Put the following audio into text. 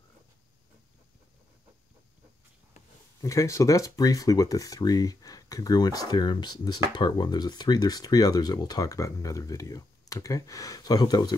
Okay, so that's briefly what the three congruence theorems, and this is part one. There's three others that we'll talk about in another video. Okay, so I hope that was